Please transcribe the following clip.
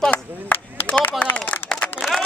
Todo pagado.